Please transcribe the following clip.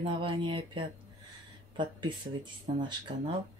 Соревнования опят. Подписывайтесь на наш канал.